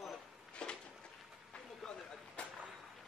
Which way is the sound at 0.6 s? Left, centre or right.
Left.